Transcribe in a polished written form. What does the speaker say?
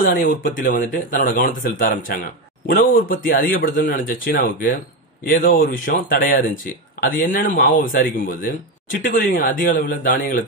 தானிய உற்பத்தியில வந்துட்டு தன்னோட கவனத்தை செலுத்த ஆரம்பிச்சாங்க. உணவு உற்பத்தி அதிகப்படுத்தணும்னு நினைச்ச சீனாவுக்கு ஏதோ ஒரு விஷயம் தடையா இருந்துச்சு. அது என்னன்னு மாவோ விசாரிக்கும் போது சிட்டுக்குருவிங்க அதிக அளவுல தானியங்களை